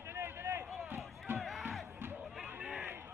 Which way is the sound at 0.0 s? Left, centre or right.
Right.